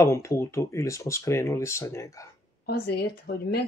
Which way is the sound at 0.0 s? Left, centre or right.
Centre.